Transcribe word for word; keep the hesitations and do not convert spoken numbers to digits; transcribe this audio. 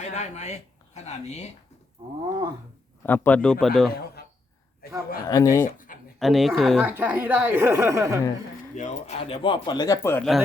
ได้ไหมขนาดนี้ อ๋อ อ่ะเปิดดูเปิดดู แล้วครับไอ้ที่ว่า อันนี้ สำคัญเนี่ย อันนี้คือ หาทางใช้ให้ได้ เดี๋ยวอ่ะเดี๋ยวบอกก่อนแล้วจะเปิดแล้ว